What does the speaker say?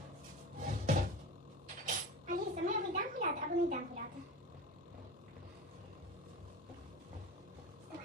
Аліса, ми або йдемо гуляти, або не йдемо гуляти.